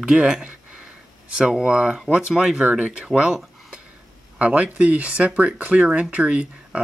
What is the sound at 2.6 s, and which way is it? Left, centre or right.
Speech, right.